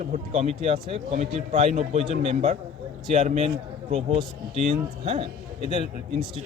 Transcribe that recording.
ভর্তি কমিটি আছে, কমিটির প্রায় 90 জন member, chairman, provost, dean, হ্যাঁ, এদের।